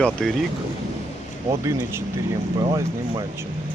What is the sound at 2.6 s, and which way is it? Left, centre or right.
Speech, centre.